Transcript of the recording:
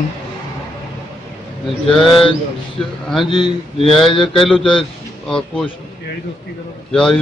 ناجائز، ہاں جی، ناجائز کہہ لو چاہے کچھ یاری۔